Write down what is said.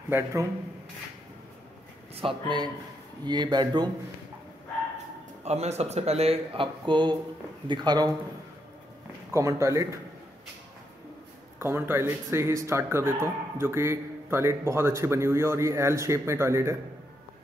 Bedroom, साथ में ये बेडरूम। अब मैं सबसे पहले आपको दिखा रहा हूँ common toilet. Common toilet से ही स्टार्ट कर देता हूँ, जो कि टॉयलेट बहुत अच्छी बनी हुई है और ये एल शेप में टॉयलेट है।